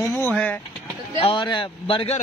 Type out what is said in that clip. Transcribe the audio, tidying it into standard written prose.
मोमो है और बर्गर।